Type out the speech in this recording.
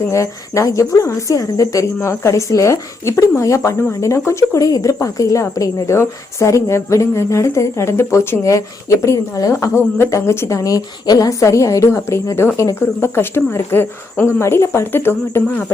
நான் எவ்வளோ ஆசையா இருந்து தெரியுமா, கடைசியில இப்படி மாயா பண்ணுவான்னு நான் கொஞ்சம் கூட எதிர்பார்க்கல அப்படின்னதும், சரிங்க விடுங்க, நடந்து நடந்து போச்சுங்க, எப்படி இருந்தாலும் அவ உங்க தங்கச்சி தானே, எல்லாம் சரியாயிடும் அப்படின்னதும், எனக்கு ரொம்ப கஷ்டமா இருக்கு, உங்க மடியில படுத்து தூங்கட்டுமா?